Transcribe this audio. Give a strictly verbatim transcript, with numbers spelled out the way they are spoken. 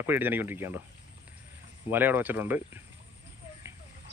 കുഴി അടിച്ചിക്കൊണ്ടിരിക്കുകയാണോ. വല അവിടെ വെച്ചിട്ടുണ്ട്.